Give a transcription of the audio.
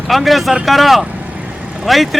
ಕಾಂಗ್ರೆಸ್ ಸರ್ಕಾರ ರೈತರ.